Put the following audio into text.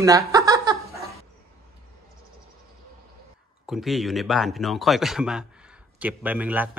นะ คุณพี่อยู่ในบ้านพี่น้องค่อยก็จะมาเก็บใบแมงลัก